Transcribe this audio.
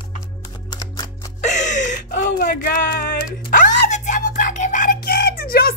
Oh my God. Ah, the Devil card came out again. Did y'all